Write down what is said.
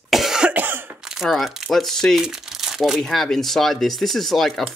All right, let's see what we have inside this. This is like a